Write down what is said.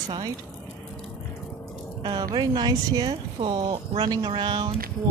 Side. Very nice here for running around,